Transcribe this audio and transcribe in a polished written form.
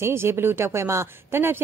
ရေးဘလူးတပ်ဖွဲ့မှ သေနတ်ဖြ